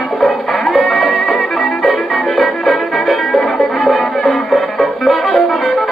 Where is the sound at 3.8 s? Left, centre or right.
Centre.